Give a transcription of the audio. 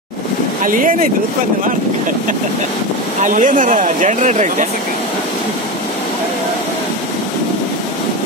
ಅಲ್ಲಿ ಏನೈತೆ ಉತ್ಪತ್ತಿ ಮಾಡ, ಅಲ್ಲಿ ಏನಾರ ಜನರೇಟರ್ ಐತೆ.